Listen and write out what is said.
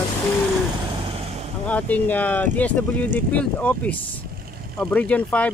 Ang ating DSWD Field Office of Region 5.